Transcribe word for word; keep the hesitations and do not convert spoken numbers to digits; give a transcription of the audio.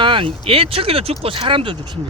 예초기도 죽고 사람도 죽습니다.